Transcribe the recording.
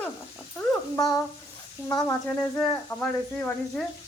মা মা মাঝখানে এসে আমার রেসিপি বানিয়েছে।